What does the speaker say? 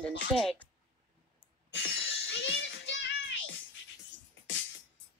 And 6. My name is Di.